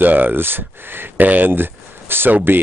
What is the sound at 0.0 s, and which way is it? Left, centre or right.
Speech, right.